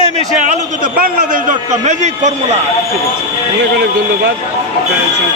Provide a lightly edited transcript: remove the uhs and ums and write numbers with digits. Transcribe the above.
মিশে আলোকিত বাংলাদেশ.com magic formula. ঠিক আছে, অনেক অনেক ধন্যবাদ আপনার।